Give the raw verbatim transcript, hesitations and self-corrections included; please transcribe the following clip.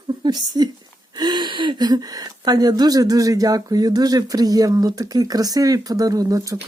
Всі. Таня, дуже-дуже дякую, дуже приємно, такий красивий подаруночок.